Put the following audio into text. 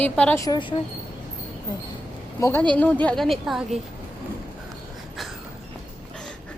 Para sure. Mo gani no diha gani tagi.